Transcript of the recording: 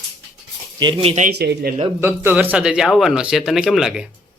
ગરમી થાય છે એટલે લગભગ તો વરસાદ હજી આવવાનો છે. તને કેમ લાગે?